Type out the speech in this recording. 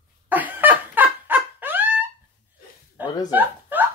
What is it?